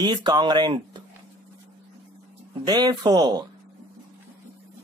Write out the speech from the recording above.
Is congruent. Therefore,